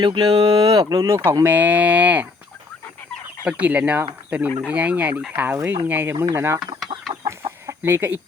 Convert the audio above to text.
ลูกๆ ลูกๆ ของแม่ ไปกินแล้วเนาะ ตัวนี้มันก็ใหญ่ๆ ดีขาวเฮ้ย ใหญ่แต่มึงนะเนาะ นี่ก็อี